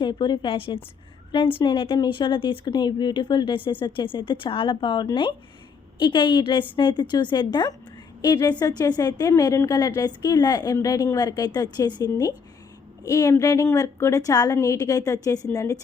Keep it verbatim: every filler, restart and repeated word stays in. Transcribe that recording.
Chepuri fashions. Friends, నేనైతే మీషోలో తీసుకున్న ఈ బ్యూటిఫుల్ డ్రెస్సెస్ వచ్చేసి అయితే చాలా బాగున్నాయి. ఇక ఈ డ్రెస్ని అయితే చూసేద్దాం. ఈ డ్రెస్ వచ్చేసి అయితే మెరూన్ కలర్ డ్రెస్కి ఇలా ఎంబ్రాయిడింగ్ వర్క్ అయితే వచ్చేసింది. ఈ ఎంబ్రాయిడింగ్ వర్క్ కూడా చాలా నీట్గా అయితే వచ్చేసిందండి.